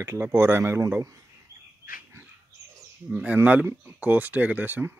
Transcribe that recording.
ആയിട്ടുള്ള പോരായ്മകളുണ്ടാവും. എന്നാലും കോസ്റ്റ് ഏകദേശം.